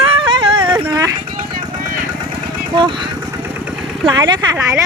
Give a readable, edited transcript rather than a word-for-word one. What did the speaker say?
นะคะ โอ้ หลายแล้วค่ะ หลายแล้